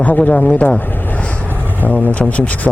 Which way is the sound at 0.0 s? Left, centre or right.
Left.